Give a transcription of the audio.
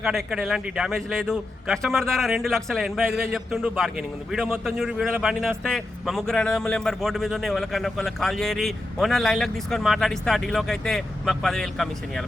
కాడ ఎక్కడ ఎలాంటి డ్యామేజ్ లేదు. కస్టమర్ ధర 2,85,000 చెప్తుండు, బార్గెనింగ్ ఉంది. వీడియో మొత్తం చూడు. వీడియోలో బండి నస్తే మా ముగ్గురు అన్నదమ్ముల నెంబర్ బోర్డు మీద ఉన్నాయి. ఎవరికన్నా ఒకళ్ళకి కాల్ చేయరి. ఓనర్ లైన్లోకి తీసుకొని మాట్లాడిస్తా. డీలోకి అయితే మాకు 10,000 కమిషన్ ఇవ్వాలి.